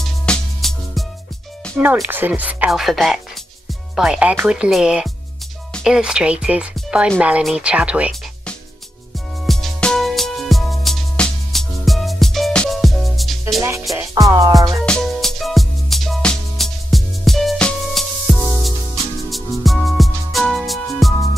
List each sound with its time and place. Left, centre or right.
0.3 s music: centre
1.8 s speech: centre
9.5 s music: centre
13.6 s music: centre
14.9 s music: centre